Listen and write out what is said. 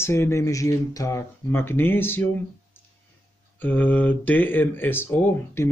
C nehme ich jeden Tag, Magnesium, DMSO,